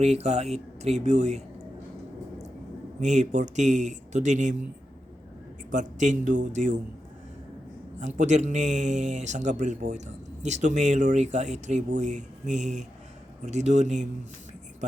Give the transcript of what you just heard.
Lorica et tribui mihi fortitudinim impartendo Deum. Ang poder ni San Gabriel po ito. Isto mihi lorica et tribui mihi fortitudinim.